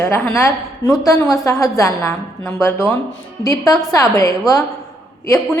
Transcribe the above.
राहणार नूतन वसाहत, जालना. नंबर 2, दीपक साबळे व 19.